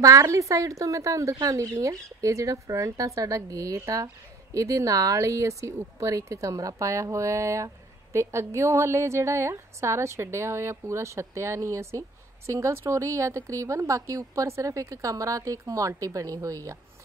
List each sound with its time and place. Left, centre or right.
0.0 s a woman's voice: right